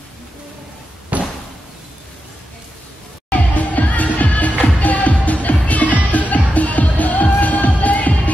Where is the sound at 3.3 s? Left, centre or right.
Left.